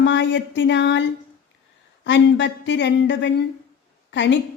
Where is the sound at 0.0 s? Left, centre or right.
Left.